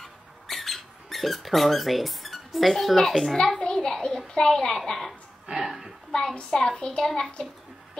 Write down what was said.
It's Pawsey. It's so fluffy now. It's lovely that you play like that by himself. You don't have to